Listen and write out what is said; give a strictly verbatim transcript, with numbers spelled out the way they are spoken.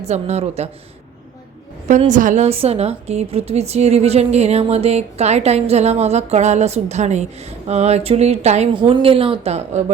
जमणार होत्या. पण झालं असं ना की पृथ्वीची रिव्हिजन घेण्यामध्ये काय टाईम झाला माझा कळालंसुद्धा नाही. ॲक्च्युली टाईम होऊन गेला होता.